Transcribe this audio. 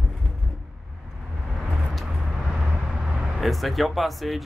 Esse aqui é o passeio.